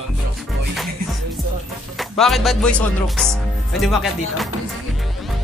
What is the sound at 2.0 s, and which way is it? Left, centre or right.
Speech, centre.